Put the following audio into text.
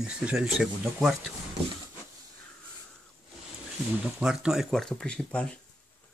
Este es el segundo cuarto. Segundo cuarto, el cuarto principal.